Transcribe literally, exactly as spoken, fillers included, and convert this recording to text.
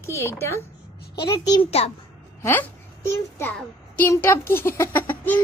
কি এইটা? এটা টিম টাব। হ্যাঁ, team tub. Team tub কি?